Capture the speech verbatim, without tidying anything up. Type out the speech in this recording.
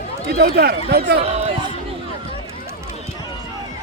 І до удару, до удару.